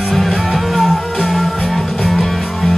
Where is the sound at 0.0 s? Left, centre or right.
Centre.